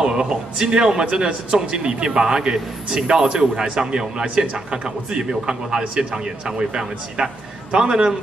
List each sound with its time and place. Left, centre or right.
0.0 s a man's voice: right